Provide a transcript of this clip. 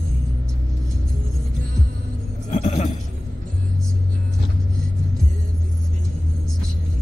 (no speech)